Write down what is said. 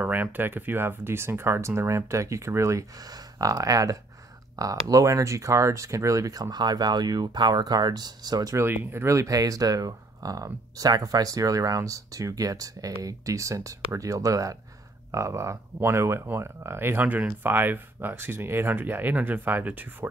Ramp deck. If you have decent cards in the ramp deck, you could really add low energy cards can really become high value power cards. So it really pays to sacrifice the early rounds to get a decent Rodeel. Look at that. Of 805, excuse me, 800, yeah, 805 to 214.